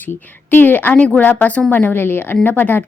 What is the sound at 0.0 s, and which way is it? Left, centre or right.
Speech, left.